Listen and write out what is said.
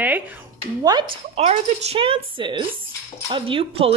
Okay, what are the chances of you pulling?